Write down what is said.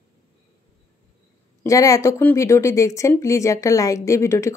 যারা এতক্ষণ ভিডিওটি দেখছেন প্লিজ একটা লাইক দিয়ে ভিডিওটি।